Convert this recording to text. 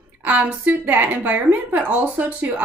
suit that environment, but also to